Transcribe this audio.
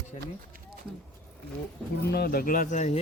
पूर्ण दगडाचा आहे.